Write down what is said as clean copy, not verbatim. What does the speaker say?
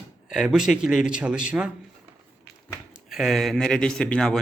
Bu şekildeydi çalışma. Neredeyse 1000 abone.